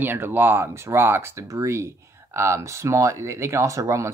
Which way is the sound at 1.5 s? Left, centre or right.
Right.